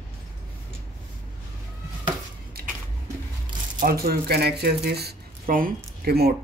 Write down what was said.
Also you can access this from remote.